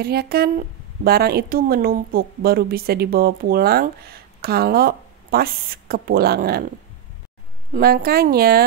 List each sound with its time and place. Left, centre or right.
0.0 s speech: right
7.7 s speech: right